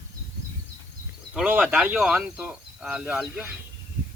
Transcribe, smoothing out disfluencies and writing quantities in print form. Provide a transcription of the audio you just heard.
થોડો વધારજો અન તો હાલજો હાલજો.